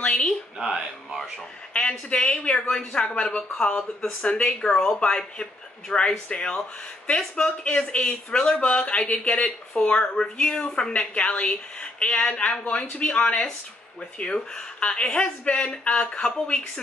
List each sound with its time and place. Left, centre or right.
0.0 s a sound: left
0.6 s speech: centre
1.7 s speech: left